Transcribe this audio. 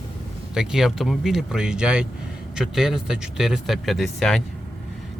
Такі автомобілі проїжджають 400-450.